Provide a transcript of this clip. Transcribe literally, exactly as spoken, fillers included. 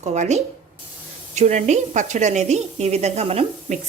కోవాలి. చూడండి, పచ్చడి అనేది ఈ విధంగా మనం మిక్స్.